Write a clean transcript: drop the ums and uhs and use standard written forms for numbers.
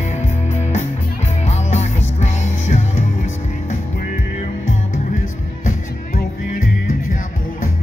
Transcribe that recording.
I like a strong shot of whiskey, way Marlboro history, some broken in cowboy.